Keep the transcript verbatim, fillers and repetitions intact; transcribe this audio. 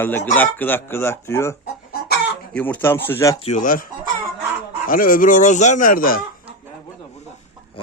Gıdak gıdak gıdak diyor. Yumurtam sıcak diyorlar. Hani öbür horozlar nerede? Ya burada burada.